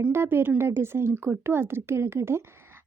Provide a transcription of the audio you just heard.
ಗಂಡ ಬೇರುಂಡ ಡಿಸೈನ್ ಕೊಟ್ಟು ಅದ್ರ ಕೆಳಗಡೆ.